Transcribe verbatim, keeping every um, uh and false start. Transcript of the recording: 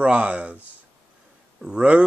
Briars. Row.